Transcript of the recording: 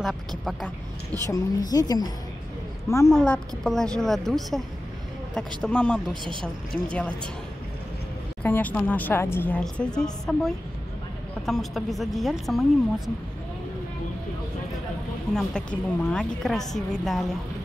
Лапки пока еще мы не едем. Мама лапки положила, Дуся. Так что мама Дуся сейчас будем делать. Конечно, наше одеяльце здесь с собой, потому что без одеяльца мы не можем. И нам такие бумаги красивые дали.